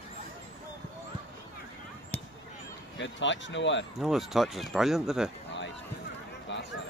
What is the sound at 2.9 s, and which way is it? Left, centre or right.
Speech, left.